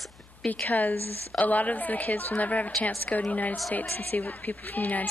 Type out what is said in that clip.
Because a lot of the kids will never have a chance to go to the United States and see what people from the United